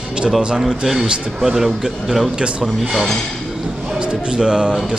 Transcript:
J'étais dans un hôtel où c'était pas de la haute gastronomie, pardon. C'était plus de la